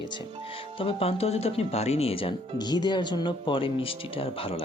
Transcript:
গিয়েছে। তবে পান্তুয়া যদি আপনি বাড়ি নিয়ে যান, ঘি দেওয়ার জন্য পরে মিষ্টিটা আর ভালো লাগে।